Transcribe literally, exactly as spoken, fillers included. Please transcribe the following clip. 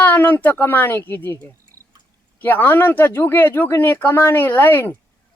અનંત કમાણી કીધી છે કે અનંત જુગે જુગની કમાણી લઈને.